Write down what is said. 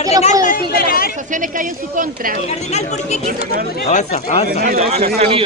¿Qué nos puede decir de las acusaciones que hay en su contra? Cardenal, ¿por qué quiso posponer? Avanza, avanza.